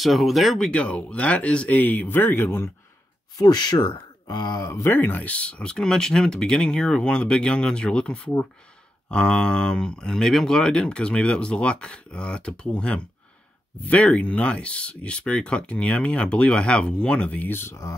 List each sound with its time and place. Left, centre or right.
0.0 s speech: centre
0.7 s speech: left
1.7 s speech: left
4.6 s speech: left
4.8 s speech: left
17.5 s speech: left